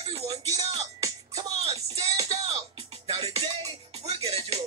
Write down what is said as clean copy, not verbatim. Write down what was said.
Everyone get up! Come on, stand up! Now today, we're gonna do a